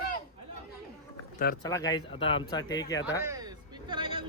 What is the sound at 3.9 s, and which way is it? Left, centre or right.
Vehicle, centre.